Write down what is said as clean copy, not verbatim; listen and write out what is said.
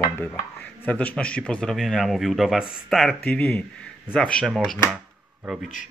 Bywa. Serdeczności pozdrowienia mówił do Was Star TV. Zawsze można robić.